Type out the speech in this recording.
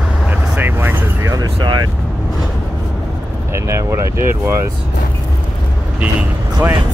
At the same length as the other side. And then what I did was the clamp